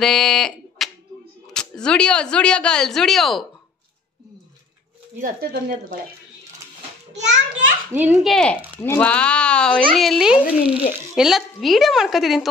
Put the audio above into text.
Zudio Zudio girl Zudio. ಇದು ಅತ್ತೆ ತಂದಿದ್ದು ಬಳೆ ನಿನ್ಗೆ. ವಾವ್, ಎಲ್ಲಿ ಎಲ್ಲಿ ಅದು ನಿನ್ಗೆ. ಎಲ್ಲ ವಿಡಿಯೋ ಮಾಡ್ಕೊತಿದ್ದೀನಿ.